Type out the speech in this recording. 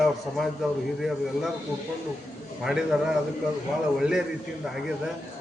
ಅವ್ರ ಸಮಾಜದವ್ರು, ಹಿರಿಯರು ಎಲ್ಲರೂ ಕೂಡ್ಕೊಂಡು ಮಾಡಿದಾರೆ. ಅದಕ್ಕೆ ಅದು ಭಾಳ ಒಳ್ಳೆಯ ರೀತಿಯಿಂದ ಆಗ್ಯದ.